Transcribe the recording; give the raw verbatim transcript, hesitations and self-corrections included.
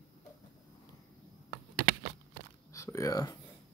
So yeah.